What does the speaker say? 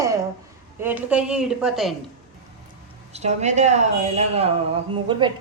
వేటికయ్యి ఇడిపోతాయండి. Stove మీద ఇలాగ ఒక ముగ్గురు పెట్టు.